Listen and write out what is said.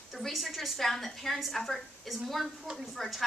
The researchers found that parents' effort is more important for a child.